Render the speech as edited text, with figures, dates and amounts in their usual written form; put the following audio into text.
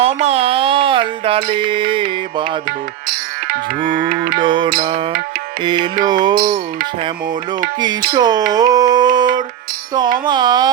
তমাল ডালে বাঁধো ঝুলনা, এলো শ্যামল কিশোর। তমাল।